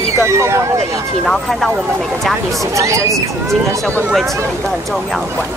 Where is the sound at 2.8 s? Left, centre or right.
Right.